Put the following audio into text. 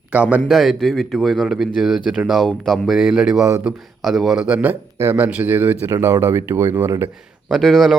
കമന്റായിട്ട് വിറ്റുപോയി എന്ന് പറഞ്ഞിട്ട് പിൻ ചെയ്ത് വെച്ചിട്ടുണ്ടാവും. തമ്പനയിലെ അടിഭാഗത്തും അതുപോലെ തന്നെ മെൻഷൻ ചെയ്ത് വെച്ചിട്ടുണ്ടാവും കേട്ടോ വിറ്റുപോയി എന്ന് പറഞ്ഞിട്ട്. മറ്റൊരു നല്ല.